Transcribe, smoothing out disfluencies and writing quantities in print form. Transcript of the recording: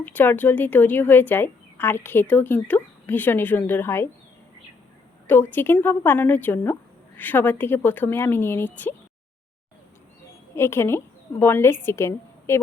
চটজলদি তৈরি হয়ে যায় আর খেতেও কিন্তু ভীষণই সুন্দর হয়। তো চিকেন ভাপা বানানোর জন্য সবার থেকে প্রথমে আমি নিয়ে নিচ্ছি এখানে বনলেস চিকেন।